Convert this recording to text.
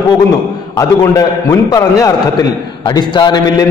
പോകുന്നു. അതുകൊണ്ട് മുൻപറഞ്ഞ അർത്ഥത്തിൽ അടിസ്ഥാനമില്ലെന്ന്.